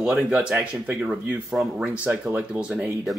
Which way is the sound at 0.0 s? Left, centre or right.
Centre.